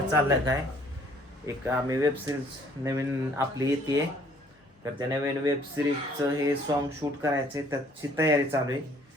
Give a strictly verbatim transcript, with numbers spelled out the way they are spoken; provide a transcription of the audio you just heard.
चाललंय काय, एक आम्ही वेब सिरीज नवीन आपली येते, तर त्या नवीन वेब सिरीजचं हे सॉन्ग शूट करायचं आहे, त्याची तयारी चालू आहे.